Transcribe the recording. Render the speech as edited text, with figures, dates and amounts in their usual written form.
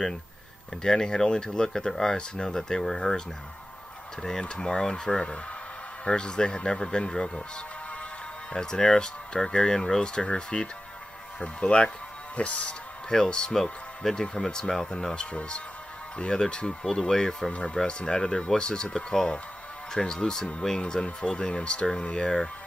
And Dany had only to look at their eyes to know that they were hers now, today and tomorrow and forever, hers as they had never been Drogo's. As Daenerys Targaryen rose to her feet, her black hissed pale smoke venting from its mouth and nostrils. The other two pulled away from her breast and added their voices to the call, translucent wings unfolding and stirring the air.